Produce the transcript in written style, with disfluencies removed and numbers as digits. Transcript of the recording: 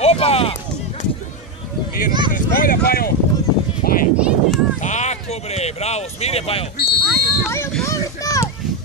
Opa! Mirno, spolja, Pajo. Pajo. Tako bre, bravo, smir je, Pajo. Pajo,